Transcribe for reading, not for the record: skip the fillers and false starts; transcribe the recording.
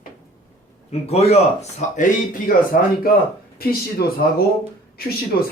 거기가 4, AP가 4니까 PC도 4고 QC도.